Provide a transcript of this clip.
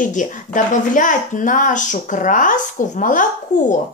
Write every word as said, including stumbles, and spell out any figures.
Добавлять нашу краску в молоко.